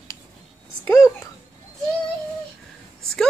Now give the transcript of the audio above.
Scoop. Scoop.